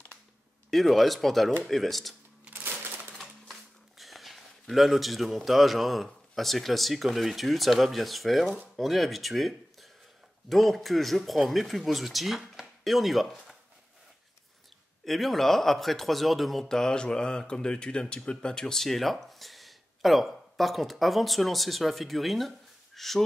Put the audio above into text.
Et le reste, pantalon et veste. La notice de montage, hein, assez classique comme d'habitude, ça va bien se faire, on est habitué. Donc je prends mes plus beaux outils et on y va. Et bien voilà, après 3 heures de montage, voilà, comme d'habitude, un petit peu de peinture ci et là. Alors, par contre, avant de se lancer sur la figurine, chose